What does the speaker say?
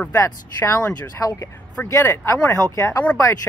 Corvettes, Challengers, Hellcat. Forget it. I want a Hellcat. I want to buy a